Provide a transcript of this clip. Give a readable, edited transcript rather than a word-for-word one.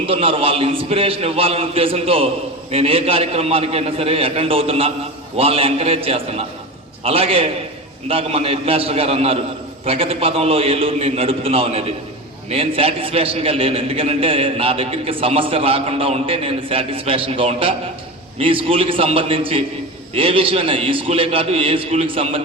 ముందున్నారు. వాళ్ళు ఇన్స్పిరేషన్ ఇవ్వాలనే ఉద్దేశంతో నేను ఏ కార్యక్రమానికైనా సరే అటెండ్ అవుతున్నా, వాళ్ళని ఎంకరేజ్ చేస్తున్నా. అలాగే ఇందాక మన హెడ్ మాస్టర్ గారు అన్నారు, ప్రగతి పదంలో ఏలూరుని నడుపుతున్నాం అనేది. నేను సాటిస్ఫాక్షన్గా లేను, ఎందుకనంటే నా దగ్గరికి సమస్య రాకుండా ఉంటే నేను సాటిస్ఫాక్షన్గా ఉంటా. మీ స్కూల్కి సంబంధించి ఏ విషయమైనా, ఈ స్కూలే కాదు ఏ స్కూల్కి సంబంధించి.